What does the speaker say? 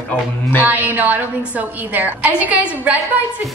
A minute. I know, I don't think so either. As you guys read by